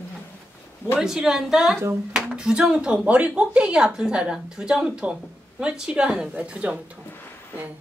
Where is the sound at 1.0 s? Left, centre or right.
Centre.